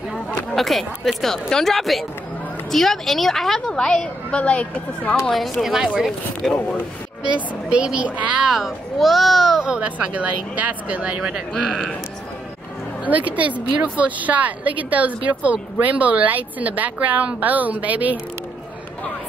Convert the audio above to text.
Okay, let's go. Don't drop it. Do you have any? I have a light, but like it's a small one. It might work. It'll work. This baby out. Whoa. Oh, that's not good lighting. That's good lighting right there. Look at this beautiful shot. Look at those beautiful rainbow lights in the background. Boom, baby.